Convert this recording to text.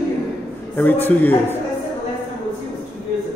Every 2 years. I said the last time I was here was 2 years ago.